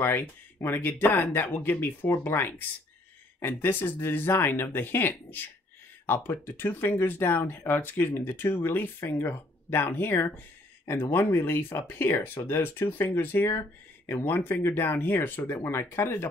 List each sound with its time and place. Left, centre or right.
0.0 s speech: left